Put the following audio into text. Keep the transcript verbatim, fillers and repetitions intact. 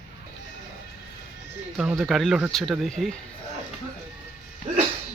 তার মধ্যে গাড়ি লোড হচ্ছে, এটা দেখি।